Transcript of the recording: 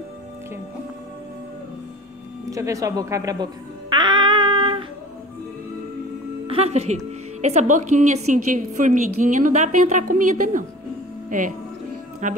Aqui. Deixa eu ver sua boca, abre a boca. Ah! Abre. Essa boquinha assim de formiguinha não dá pra entrar comida, não. É. Abre.